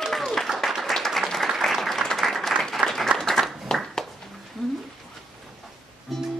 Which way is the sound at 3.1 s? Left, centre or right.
Centre.